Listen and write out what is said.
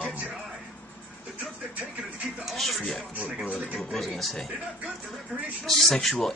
I forget, what was I going to say? Sexual